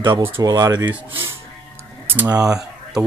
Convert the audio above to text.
Doubles to a lot of these. The